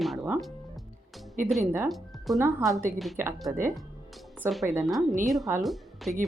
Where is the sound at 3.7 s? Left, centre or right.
Centre.